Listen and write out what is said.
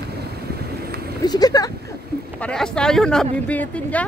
Sige na. Parehas tayo na bibitin dyan.